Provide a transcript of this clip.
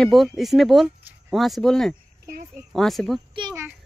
बोल, इसमें बोल, वहाँ से बोलना है, वहाँ से बोल।